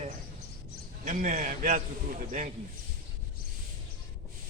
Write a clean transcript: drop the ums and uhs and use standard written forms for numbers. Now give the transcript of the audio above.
એમને વ્યાજ ચૂકવું છે બેંકને.